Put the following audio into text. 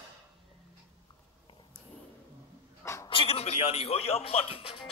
Chicken biryani हो या mutton.